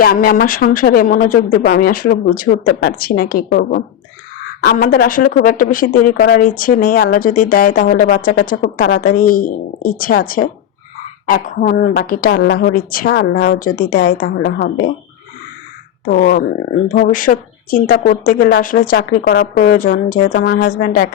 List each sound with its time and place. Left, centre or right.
0.0 s speech: left
16.0 s speech: left